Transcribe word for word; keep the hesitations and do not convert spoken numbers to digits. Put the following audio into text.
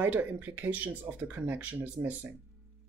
Wider implications of the connection is missing.